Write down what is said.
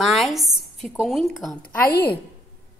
Mas ficou um encanto. Aí,